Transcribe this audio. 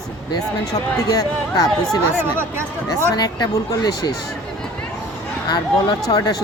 Batsman সব থেকে tough হয়েছে ব্যাটসম্যান। ব্যাটসম্যান একটা ভুল করলে শেষ। আর বলার ছয়টা।